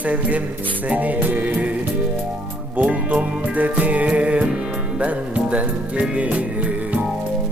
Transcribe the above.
Sevdim seni, buldum dedim benden gemi.